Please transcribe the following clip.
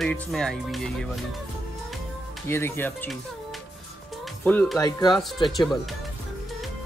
Rates में आई हुई है ये वाली। ये देखिए आप चीज़, full Lycra stretchable.